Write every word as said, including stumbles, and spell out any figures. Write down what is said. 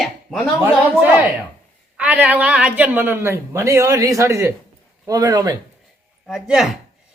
મને હું જવાબ બોલો. છે. અરે આ આજે મનન નહીં, મને હવે રીસ અડી છે. ઓમે ઓમે. આજે.